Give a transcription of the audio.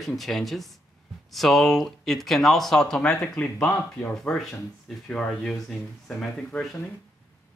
Changes. So it can also automatically bump your versions if you are using semantic versioning.